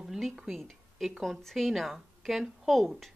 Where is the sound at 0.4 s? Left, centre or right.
Centre.